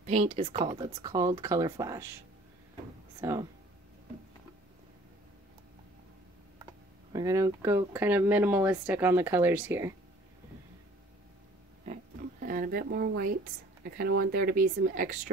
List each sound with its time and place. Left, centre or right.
0.0 s speech: right
3.2 s speech: centre
7.1 s speech: centre
11.8 s a sound: right
13.8 s speech: right